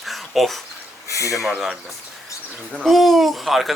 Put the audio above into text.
Of. Midem vardı harbiden. Arkadaşlar.